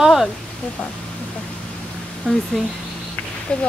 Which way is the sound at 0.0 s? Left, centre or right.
Centre.